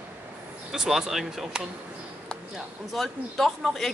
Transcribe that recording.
Das war's eigentlich auch schon. Ja, und sollten doch noch